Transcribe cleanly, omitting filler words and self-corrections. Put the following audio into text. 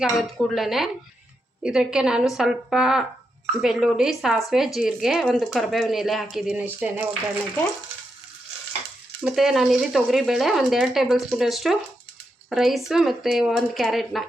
ಆದ ಕೂಡಲೇ ಇದಕ್ಕೆ ನಾನು ಸ್ವಲ್ಪ ಬೆಳ್ಳುಳ್ಳಿ, ಸಾಸಿವೆ, ಜೀರಿಗೆ, ಒಂದು ಕರಿಬೇವಿನ ಎಲೆ ಹಾಕಿದ್ದೀನಿ ಇಷ್ಟೇ ಒಗ್ಗರಣೆಗೆ. ಮತ್ತು ನಾನಿಲ್ಲಿ ತೊಗರಿಬೇಳೆ ಒಂದು 2 ಟೇಬಲ್ ಸ್ಪೂನಷ್ಟು ರೈಸು ಮತ್ತು ಒಂದು ಕ್ಯಾರೆಟ್ನ.